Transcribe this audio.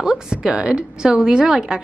Looks good. So these are like